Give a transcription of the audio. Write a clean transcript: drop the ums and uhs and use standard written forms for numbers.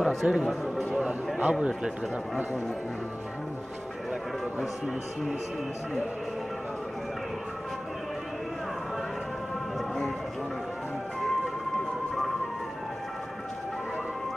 Side opposite light కదా. వస్తుంది వస్తుంది వస్తుంది.